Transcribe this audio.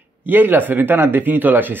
Ieri la Salernitana ha definito la cessione.